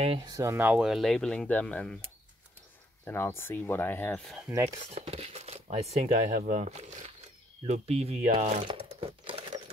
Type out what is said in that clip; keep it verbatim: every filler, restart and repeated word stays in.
Okay, so now we're labeling them, and then I'll see what I have next. I think I have a Lobivia.